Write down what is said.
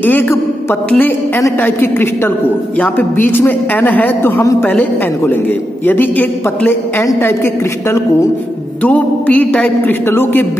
एक पतले N type के क्रिस्टल को, यहाँ पे बीच में एन है तो हम पहले एन को लेंगे। यदि एक पतले एन टाइप के क्रिस्टल को दो पी टाइप क्रिस्टलों के